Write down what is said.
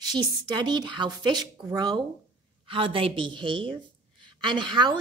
She studied how fish grow, how they behave, and how